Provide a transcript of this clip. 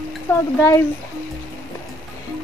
So guys,